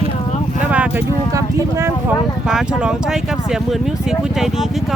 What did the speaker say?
แต่ว่าก็อยู่กับทีมงานของป๋าฉลองชัยกับเสี่ยหมื่นมิวสิกผู้ใจดีคือเก่า